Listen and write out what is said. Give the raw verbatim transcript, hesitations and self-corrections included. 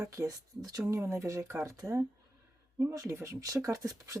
Tak jest. Dociągniemy najwyżej karty. Niemożliwe, że trzy karty z poprzedniego.